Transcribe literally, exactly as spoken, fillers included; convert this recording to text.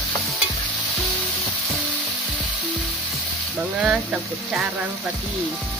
Mga sangkutsarang patis.